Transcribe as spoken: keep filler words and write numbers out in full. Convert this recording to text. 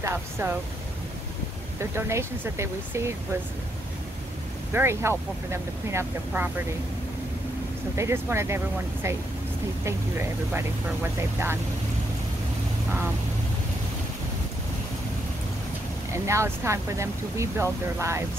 Stuff. So the donations that they received was very helpful for them to clean up their property. So they just wanted everyone to say, say thank you to everybody for what they've done. Um, and now it's time for them to rebuild their lives.